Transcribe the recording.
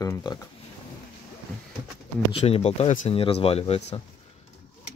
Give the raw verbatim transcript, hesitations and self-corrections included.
Скажем так. Ничего не болтается, не разваливается.